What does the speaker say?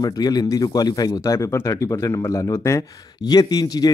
Material Hindi जो qualifying होता है पेपर 30% नंबर लाने होते हैं। ये तीन चीज़ें।